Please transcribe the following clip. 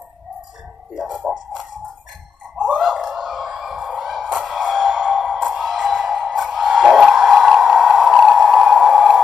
Tidak apa-apa.有啦。